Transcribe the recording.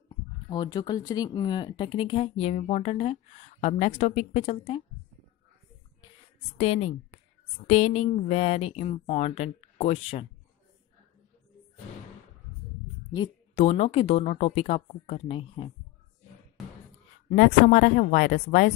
और जो culturing technique है ये भी इम्पोर्टेंट है। अब नेक्स्ट टॉपिक पे चलते हैं, staining. Staining very important question, ये दोनों के दोनों टॉपिक आपको करने हैं। नेक्स्ट हमारा है वायरस। वायरस।